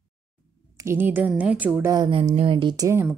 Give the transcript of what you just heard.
ഇനി ഇതൊന്ന് ചൂടാകുന്നതിന് വേണ്ടിയിട്ട് നമുക്ക്